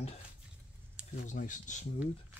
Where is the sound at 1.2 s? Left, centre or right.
Left.